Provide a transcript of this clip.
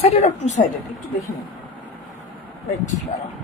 Sided আর two sided একটু দেখে নিন। রাইট, দাঁড়াও।